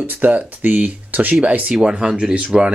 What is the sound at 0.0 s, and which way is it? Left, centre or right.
Speech, right.